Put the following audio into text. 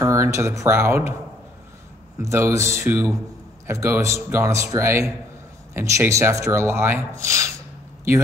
Turn to the proud, those who have gone astray and chase after a lie. You